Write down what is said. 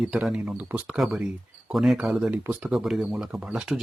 ಈ ಥರ ನೀನೊಂದು ಪುಸ್ತಕ ಬರಿ, ಕೊನೆಯ ಕಾಲದಲ್ಲಿ ಪುಸ್ತಕ ಬರೆದ ಮೂಲಕ ಬಹಳಷ್ಟು.